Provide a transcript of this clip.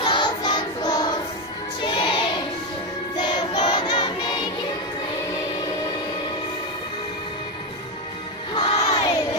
And clothes change, they're gonna make it clean. Hi.